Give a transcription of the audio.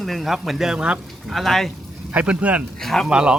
หนึ่งครับเหมือนเดิมครับ อะไร ให้เพื่อนๆ ครับ มาลอง